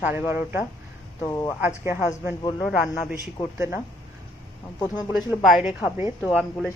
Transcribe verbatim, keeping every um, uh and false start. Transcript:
সাড়ে বারোটা। তো আজকে হাজব্যান্ড বললো রান্না বেশি করতে না। প্রথমে বলেছিল বাইরে খাবে, তো আমি বলেছি।